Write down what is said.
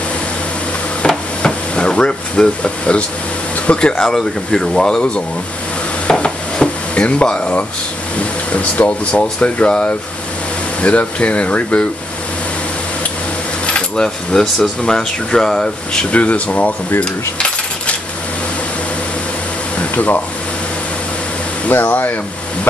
I ripped this, I just took it out of the computer while it was on, in BIOS, installed the solid state drive, hit F10 and reboot. It left this as the master drive. It should do this on all computers. And it took off. Now I am